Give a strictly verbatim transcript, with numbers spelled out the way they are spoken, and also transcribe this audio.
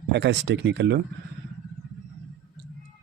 Faculty technical.